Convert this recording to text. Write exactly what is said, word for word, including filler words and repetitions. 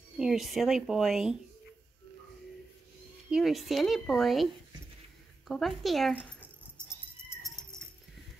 You're a silly boy. You're a silly boy. Go back there.